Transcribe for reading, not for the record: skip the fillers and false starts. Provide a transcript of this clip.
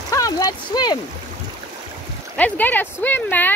Come, let's swim. Let's get a swim, man.